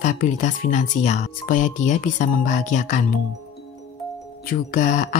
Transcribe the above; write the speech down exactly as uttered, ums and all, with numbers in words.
Stabilitas finansial supaya dia bisa membahagiakanmu. Juga.